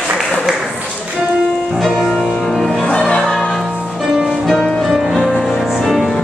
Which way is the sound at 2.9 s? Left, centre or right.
Centre.